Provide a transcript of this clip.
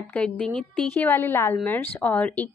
कर देंगे तीखे वाली लाल मिर्च और एक।